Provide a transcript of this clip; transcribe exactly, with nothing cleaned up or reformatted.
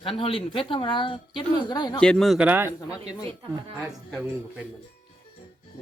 คันเฮาลิ้นเฟซธรรมดาเจ็ดมื้อก็ได้เนาะ เจ็ดมื้อก็ได้ คันสามารถเจ็ดมื้อ ธรรมดา ถ้าเติมเงินบ่เป็นมัน